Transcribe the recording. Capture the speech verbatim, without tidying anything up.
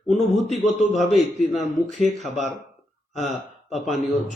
অনুভূতিগতভাবেই তিনার মুখে খাবার বা পানীয়।